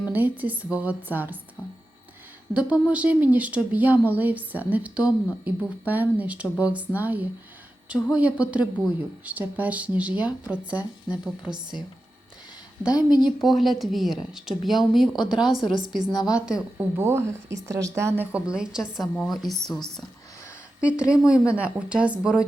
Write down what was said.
Таємниці свого царства. Допоможи мені, щоб я молився невтомно і був певний, що Бог знає, чого я потребую, ще перш ніж я про це не попросив. Дай мені погляд віри, щоб я вмів одразу розпізнавати убогих і стражденних обличчя самого Ісуса. Підтримуй мене у час боротьби.